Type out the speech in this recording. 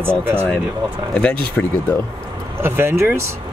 Of all time. Movie of all time. Avengers pretty good though. Avengers?